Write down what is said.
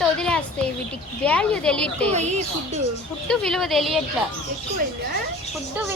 వదిలేస్తాయి, వీటికి వాల్యూ తెలియట్లేదు. ఫుడ్ విలువ తెలియట్లా. ఫుడ్.